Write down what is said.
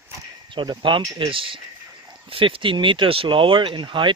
So the pump is 15 meters lower in height.